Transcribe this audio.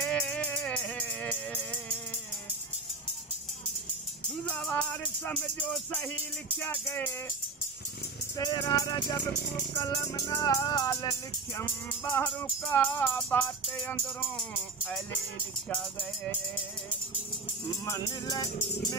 ज़वार समझो सही लिखा गए। 13 रजब को कलम नाल लिखम, बाहरों काबा ते अंदरों अली लिखा गए। मन।